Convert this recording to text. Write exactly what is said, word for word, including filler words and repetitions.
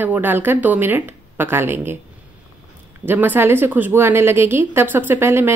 वो डालकर दो मिनट पका लेंगे। जब मसाले से खुशबू आने लगेगी तब सबसे पहले मैं।